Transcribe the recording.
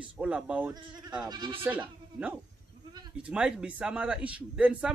It's all about Brucella. No, it might be some other issue. Then some.